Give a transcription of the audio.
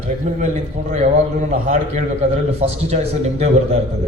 Treadmill ಮೇಲೆ ನಿಂತ್ಕೊಂಡ್ರೆ ಯಾವಾಗಲೂ ನಾನು ಹಾಡು ಕೇಳಬೇಕಾದ್ರಲ್ಲಿ ಫಸ್ಟ್ ಚಾಯ್ಸ್ ನಿಮ್ಮದೇ ಬರ್ತಾ ಇರ್ತದೆ.